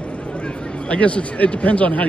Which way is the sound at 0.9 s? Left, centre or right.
Left.